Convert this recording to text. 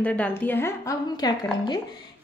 अंदर डाल दिया है। अब हम क्या करेंगे,